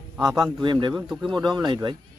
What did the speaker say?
Apang tuyem dé bím tuki modom lai duai.